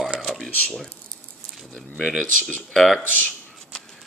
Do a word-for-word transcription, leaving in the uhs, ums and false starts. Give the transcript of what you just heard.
obviously. And then minutes is X.